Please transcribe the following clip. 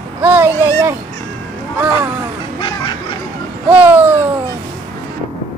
Ay, ay, ay. Oh.